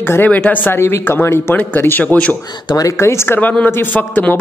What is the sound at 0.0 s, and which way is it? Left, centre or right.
A man's voice, left.